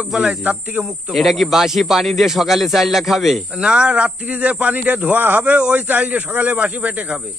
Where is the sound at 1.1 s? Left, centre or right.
Centre.